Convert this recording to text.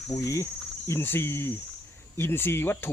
ปุ๋ยอินทรีย์ อินทรีย์วัตถุ